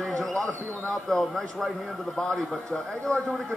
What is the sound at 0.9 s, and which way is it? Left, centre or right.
Speech, centre.